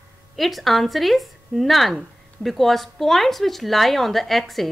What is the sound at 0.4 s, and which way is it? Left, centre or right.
Speech, centre.